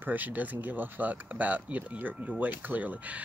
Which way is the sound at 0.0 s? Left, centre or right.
Right.